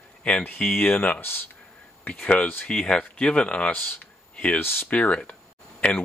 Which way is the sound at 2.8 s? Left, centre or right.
Centre.